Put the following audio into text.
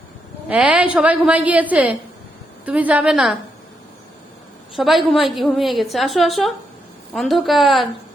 এই সবাই ঘুমাই গিয়েছে, তুমি যাবে না। সবাই ঘুমিয়ে গেছে। আসো আসো, অন্ধকার।